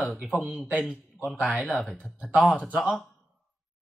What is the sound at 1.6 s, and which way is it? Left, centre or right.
Speech, centre.